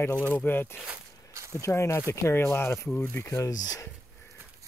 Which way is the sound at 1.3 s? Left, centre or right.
Right.